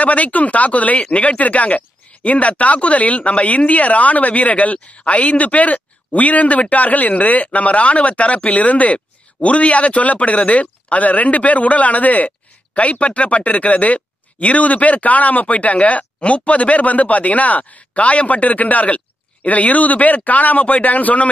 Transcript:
பதைக்கும் தாக்குதலை நிகழ்த்திருக்காங்க. இந்த தாக்குதலில் நம்ம இந்திய ராணுவ வீரர்கள் 5 பேர் உயிரிழந்து விட்டார்கள் என்று நம்ம ராணுவ தரப்பில் இருந்து உறுதியாக சொல்லப்படுகிறது. அதுல 2 பேர் உடலானது கைப்பற்றப்பட்டிருக்கிறது. 20 பேர் காணாம போயிட்டாங்க. 30 பேர் வந்து பாத்தீங்கன்னா காயம் பட்டிருக்கின்றார்கள். இதுல 20 பேர் காணாம போயிட்டாங்கன்னு சொன்னோம்.